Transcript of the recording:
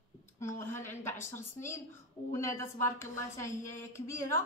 نورهان عندها 10 سنين، ونادى تبارك الله حتى هي كبيرة.